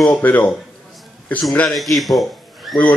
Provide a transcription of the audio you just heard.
Pero es un gran equipo, muy bonito.